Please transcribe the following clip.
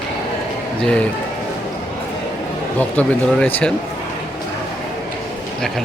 যে ভক্তবৃন্দ রয়েছেন এখানে।